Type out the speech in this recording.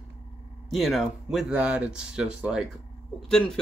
You know, with that, it's just like, didn't feel